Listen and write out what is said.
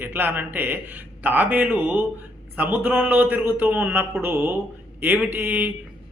ఎట్లా అనంటే, తాబేలు సముద్రంలో తిరుగుతూ ఉన్నప్పుడు ఏమిటి?